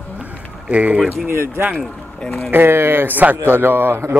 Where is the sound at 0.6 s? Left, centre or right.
Right.